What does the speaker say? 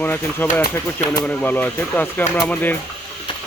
কেমন আছেন সবাই? আশা করছি অনেক অনেক ভালো আছেন। তো আজকে আমরা আমাদের